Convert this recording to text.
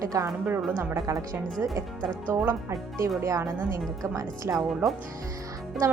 കാണുമ്പോഴുള്ളൂ നമ്മുടെ കളക്ഷൻസ് എത്രത്തോളം അടിപൊളിയാണെന്ന് നിങ്ങൾക്ക് മനസ്സിലാവുള്ളൂ. അപ്പോൾ.